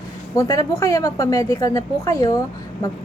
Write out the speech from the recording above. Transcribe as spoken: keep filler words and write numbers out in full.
Punta na po kayo, magpa-medical na po kayo, magpa